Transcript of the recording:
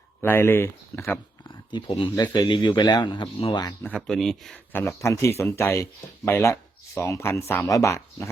ไลเลนะครับที่ผมได้เคยรีวิวไปแล้วนะครับ เมื่อวานนะครับ ตัวนี้สำหรับท่านที่สนใจใบละ 2,300 บาทนะครับ